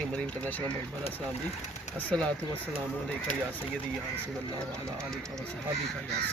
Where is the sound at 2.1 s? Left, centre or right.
Centre.